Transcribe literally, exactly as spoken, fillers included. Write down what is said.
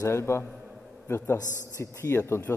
Selber wird das zitiert und wird